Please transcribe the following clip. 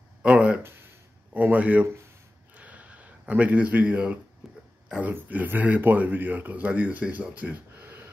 Alright, Omar here. I'm making this video as a very important video because I need to say something.